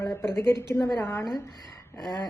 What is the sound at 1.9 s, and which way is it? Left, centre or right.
Speech, left.